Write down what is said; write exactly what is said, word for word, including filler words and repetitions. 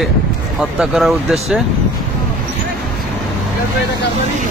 হত্যা করার উদ্দেশ্যে।